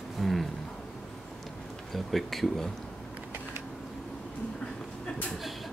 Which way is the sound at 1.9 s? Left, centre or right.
Centre.